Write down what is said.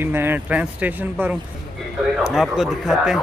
मैं train station पर हूँ, आपको दिखाते हैं।